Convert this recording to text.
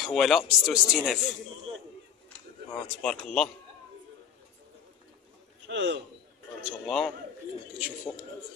حواله ب 66,000. تبارك الله. هانتوما كما كتشوفوا.